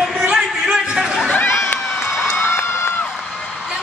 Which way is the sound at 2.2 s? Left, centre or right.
Left.